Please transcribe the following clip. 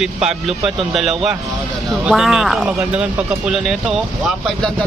Pablo pa itong dalawa. Oo, dalawa. Maganda nito, maganda nga pagkapula nito, oh. 1.5 lang.